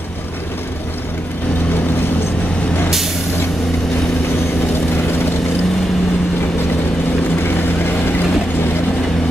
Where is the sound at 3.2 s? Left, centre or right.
Left.